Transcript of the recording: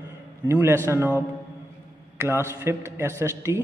New lesson of class 5th SST.